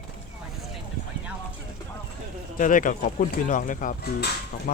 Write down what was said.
จะได้กับขอบคุณพี่น้องนะครับที่เข้ามา